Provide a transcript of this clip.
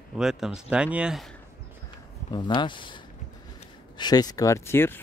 В этом здании у нас 6 квартир.